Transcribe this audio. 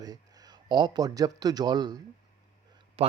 অপর্যাপ্ত জল।